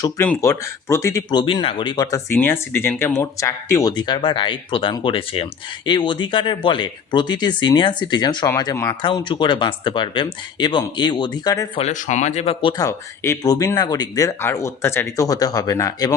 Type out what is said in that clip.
Supreme court প্রতিটি প্রবীণ নাগরিক অর্থাৎ সিনিয়র সিটিজেনকে মোট চারটি অধিকার বা রাইট প্রদান করেছে। এই অধিকারের বলে প্রতিটি সিনিয়র সিটিজেন সমাজে মাথা উঁচু করে বাঁচতে পারবে এবং এই অধিকারের ফলে সমাজে বা কোথাও এই প্রবীণ নাগরিকদের আর অত্যাচারিত হতে হবে না এবং।